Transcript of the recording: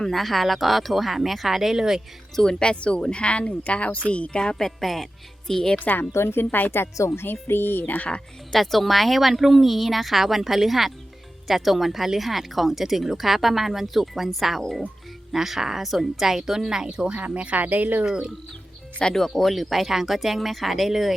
นะคะ แล้วก็โทรหาแม่ค้าได้เลย 0805194988 CF 3 ต้นขึ้นไปจัดส่งให้ฟรีนะคะ จัดส่งไม้ให้วันพรุ่งนี้นะคะ วันพฤหัส จัดส่งวันพฤหัสของจะถึงลูกค้าประมาณวันศุกร์วันเสาร์นะคะ สนใจต้นไหนโทรหาแม่ค้าได้เลย สะดวกโอนหรือไปลายทางก็แจ้งแม่ค้าได้เลย